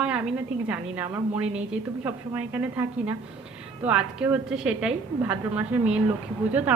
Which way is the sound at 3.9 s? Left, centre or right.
Centre.